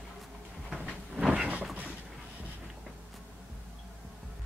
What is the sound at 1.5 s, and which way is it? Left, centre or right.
Vehicle, right.